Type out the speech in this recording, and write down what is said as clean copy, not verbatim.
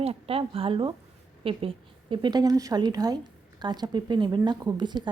একটা ভালো পেঁপে, পেঁপেটা যেন সলিড হয়, কাঁচা পেঁপে নেবেন না, খুব বেশি।